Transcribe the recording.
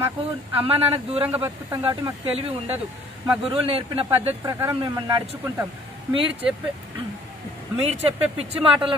మాకు అమ్మ నాన్నకు దూరంగా బతుకుతాం కాబట్టి మాకు తెలివి ఉండదు. మా గురువులు నేర్పిన పద్ధతి ప్రకారం మేము నడుచుకుంటాం. మీరు చెప్పే పిచ్చి మాటలు.